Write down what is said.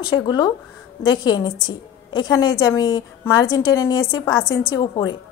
সেগুলো দেখিয়ে নিচ্ছি। এখানে যে আমি মার্জিন টেনে নিয়েছি 5 ইঞ্চি উপরে।